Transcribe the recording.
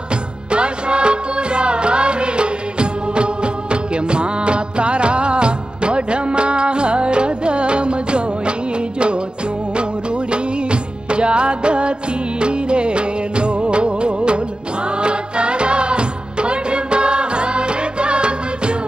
આશાપુરા રે. કે મા તારા મઢમાં હરદમ જોઈ જો તું રૂડી જાગતી રે લોલ. મા તારા મઢમાં હરદમ.